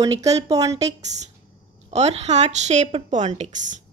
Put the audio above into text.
Conical pontics or heart-shaped pontics.